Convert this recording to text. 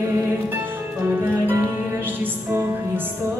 Подари Рождество Христос.